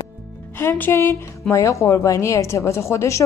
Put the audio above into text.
همچنین مایا قربانی ارتباط خودش رو.